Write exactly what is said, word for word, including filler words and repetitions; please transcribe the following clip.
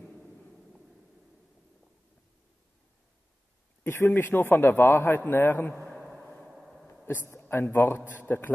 Ich will mich nur von der Wahrheit nähren, ist ein Wort der